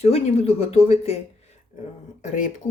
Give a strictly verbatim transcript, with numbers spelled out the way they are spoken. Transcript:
Сьогодні буду готувати рибку.